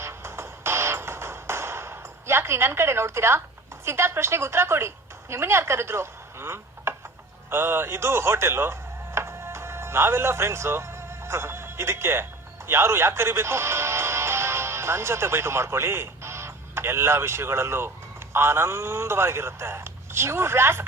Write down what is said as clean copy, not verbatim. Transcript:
ಯಾಕ್ರಿ ನನ್ ಕಡೆ ನೋಡ್ತೀರಾ? ಸಿದ್ಧಾರ್ಥ್ ಪ್ರಶ್ನೆಗೆ ಉತ್ತರ ಕೊಡಿ. ನಿಮ್ಮನ್ನ ಯಾರು ಕರೆದ್ರು? ಇದು ಹೋಟೆಲ್ಲು, ನಾವೆಲ್ಲ ಫ್ರೆಂಡ್ಸು. ಇದಕ್ಕೆ ಯಾರು ಯಾಕೆ ಕರಿಬೇಕು? ನನ್ ಜೊತೆ ಬೈಟು ಮಾಡ್ಕೊಳ್ಳಿ, ಎಲ್ಲಾ ವಿಷಯಗಳಲ್ಲೂ ಆನಂದವಾಗಿರುತ್ತೆ. You.